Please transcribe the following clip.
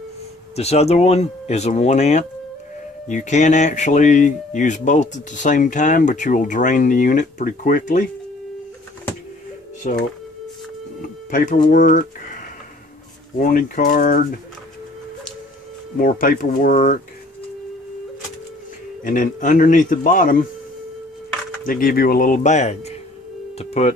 This other one is a 1 amp. You can actually use both at the same time, but you will drain the unit pretty quickly. So, paperwork, warning card, more paperwork, and then underneath the bottom, they give you a little bag to put.